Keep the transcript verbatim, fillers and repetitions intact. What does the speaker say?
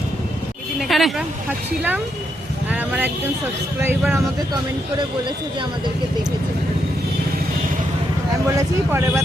এদিন এখানে আমরা খাচ্ছিলাম, আর আমার একজন সাবস্ক্রাইবার আমাকে কমেন্ট করে বলেছে যে আমাদেরকে দেখেছে। আমি বলেছি পরের বার।